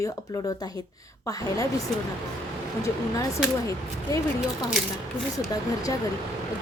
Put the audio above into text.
Upload होत आहेत, पाहायला विसरू नका. म्हणजे उन्हाळा सुरू आहे, ते व्हिडिओ पाहून ना तुम्हीसुद्धा घरच्या घरी.